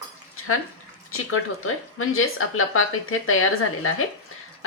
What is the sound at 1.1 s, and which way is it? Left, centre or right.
A woman's voice, left.